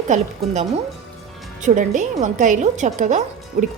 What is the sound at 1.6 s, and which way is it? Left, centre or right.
A woman's voice, right.